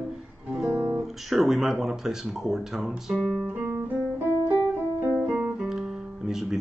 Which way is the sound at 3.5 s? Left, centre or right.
Right.